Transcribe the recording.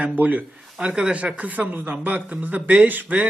Sembolü. Arkadaşlar kısamızdan baktığımızda 5 ve